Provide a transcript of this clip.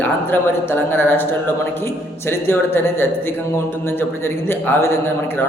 ఆంధ్ర మరియు తెలంగాణ రాష్ట్రాల్లో మనకి చలి తీవ్రత అనేది అత్యధికంగా ఉంటుందని చెప్పడం జరిగింది. ఆ విధంగా మనకి.